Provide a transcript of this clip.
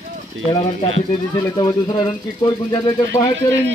पहला रन काफी तेजी से लेते हुए दूसरा रन की कोई गुंजाइश लेकर बेहतरीन।